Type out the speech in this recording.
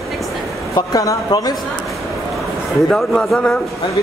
पक्का ना? Promise? Without Masa ma'am.